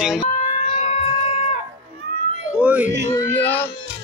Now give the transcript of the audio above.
Uy!